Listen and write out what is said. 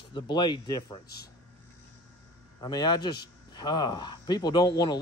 The blade difference. I mean, I just, people don't want to